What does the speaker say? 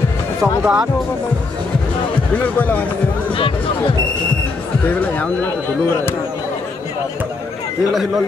14-8। यिनीहरू पहिला त्यही बेला यहाँ आउने बेला त धुलो। त्यही बेला।